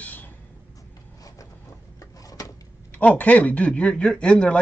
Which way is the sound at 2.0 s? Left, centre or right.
Left.